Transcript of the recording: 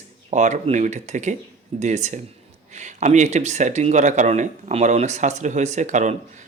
পাওয়ার limited থেকে দিয়েছে। আমি একটি সেটিং করার কারণে আমার অনেক সাশ্রয় হয়েছে, কারণ।